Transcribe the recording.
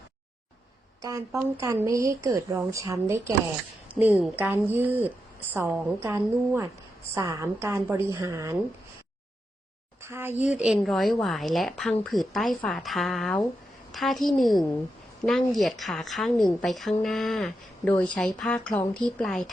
การป้องกันไม่ให้เกิดรองช้ำได้แก่ 1. การยืด 2. การนวด 3. การบริหาร ท่ายืดเอ็นร้อยหวายและพังผืดใต้ฝ่าเท้า ท่าที่ 1 นั่งเหยียดขาข้างหนึ่งไปข้างหน้า โดยใช้ผ้าคล้องที่ปลาย